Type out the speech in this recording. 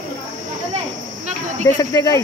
देख सकते हैं गाइस।